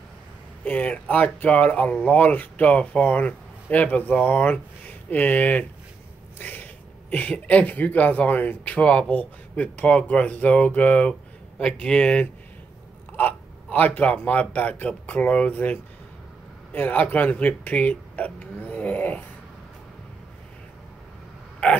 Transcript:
And I got a lot of stuff on Amazon, and if you guys are in trouble with Progress Zogo, again, I got my backup clothing, and I'm going to repeat. I